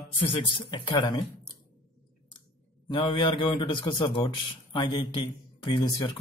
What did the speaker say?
Physics Academy. Now we are going to discuss about IIT previous year.